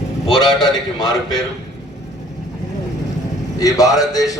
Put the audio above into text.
పోరాటానికి మారుపేరు. ఈ భారతదేశం.